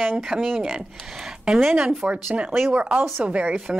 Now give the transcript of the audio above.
Communion. And then, unfortunately, we're also very familiar.